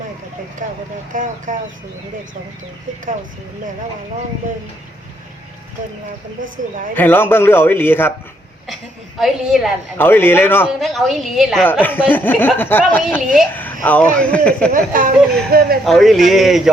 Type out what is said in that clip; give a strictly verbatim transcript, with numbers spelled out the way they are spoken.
ไม่ก็เป็นเก้าก็ได้เก้าเก้าศูนย์เลขสองตัวคือเก้าศูนย์แม่ละว่าลองเบิ่งเพิ่นว่าเพิ่นบ่ซื้อหลาย ให้ลองเบิ่งเรือเอาอีหลีครับ เอาอีหลีล่ะ เอาอีหลีเลยเนาะ ทั้งเอาอีหลีล่ะลองเบิ่งลองอีหลี เอา ใกล้มือสิมาตามอีกเพื่อแม่ เอาอีหลี。